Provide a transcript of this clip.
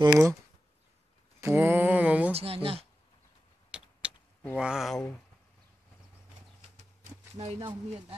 មើលមើលវ៉ាមើលមើល ឆ្ងាញ់ណាស់ វ៉ាវ នៅនោះមាន។